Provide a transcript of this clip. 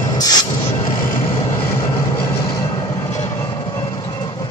(no speech)